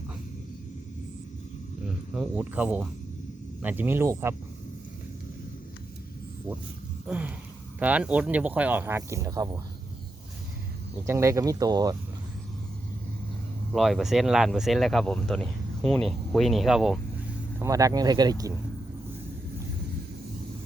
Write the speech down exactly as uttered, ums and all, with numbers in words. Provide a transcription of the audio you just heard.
อืมหูอุดครับผม น่าจะมีลูกครับ อุด ถ้าอันอุดมันจะไม่ค่อยออกหากินหรอกครับผม นี่จังไดก็มีตัว ร้อยเปอร์เซ็นต์ล้านเปอร์เซ็นต์แล้วครับผมตัวนี้หูนี่คุยนี่ครับผม ธรรมดักยังไงก็ได้กิน